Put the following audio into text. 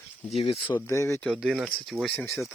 909 11 80.